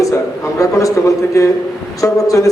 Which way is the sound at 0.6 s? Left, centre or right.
Left.